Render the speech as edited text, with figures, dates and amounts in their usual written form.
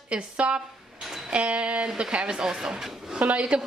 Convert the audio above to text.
It's soft, and the carrots also. So now you can